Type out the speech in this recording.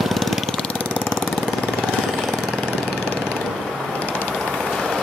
(no speech)